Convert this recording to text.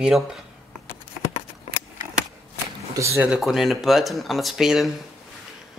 Hierop. Dus ze zijn de konijnen buiten aan het spelen.